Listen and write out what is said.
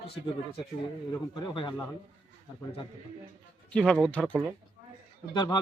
ডুবে গেছে, একটু এরকম করে হয়ে হাল্লা হলো, তারপরে জানতে পারল। কিভাবে উদ্ধার করলো? উদ্ধার।